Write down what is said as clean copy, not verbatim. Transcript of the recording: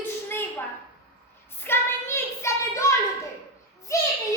Жнива. Схаменіться, недолюди, діти.